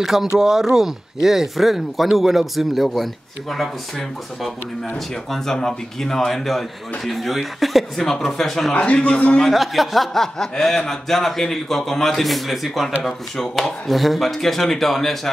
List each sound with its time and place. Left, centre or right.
0.0 s speech: centre
5.3 s speech: centre
8.7 s a man's voice: left
9.4 s speech: centre